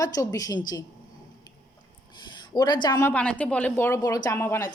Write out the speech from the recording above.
24 ইঞ্চি। ওরা জামা বানাতে বলে, বড় বড় জামা বানাতে।